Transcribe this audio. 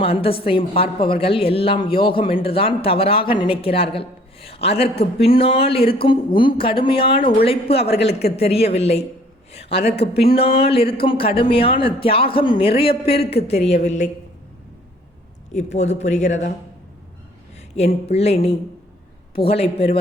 அந்தஸ்தையும் பார்ப்பவர்கள் எல்லாம் யோகம் என்றுதான் தவறாக நினைக்கிறார்கள். அதற்கு பின்னால் இருக்கும் உன் கடுமையான உழைப்பு அவர்களுக்கு தெரியவில்லை. அதற்கு பின்னால் இருக்கும் கடுமையான தியாகம் நிறைய பேருக்கு தெரியவில்லை. இப்போது புரிகிறதா? என் பிள்ளை, நீ புகழை பெறுவ.